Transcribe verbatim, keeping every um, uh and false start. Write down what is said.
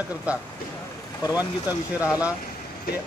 करता परवानगीचा विषय राहिला ते.